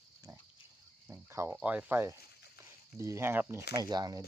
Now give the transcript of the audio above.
นี่ นึ่งข้าวอ้อยไฟ ดีแฮงครับนี่ ไม้ยางนี่